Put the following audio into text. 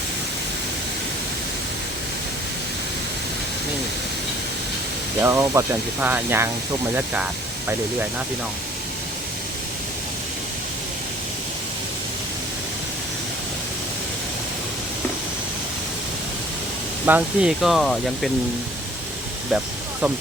นี่ เดี๋ยวบ่าวแต้มสิพาย่างชมบรรยากาศไปเรื่อยๆ นะพี่น้อง บางที่ก็ยังเป็นแบบส้ม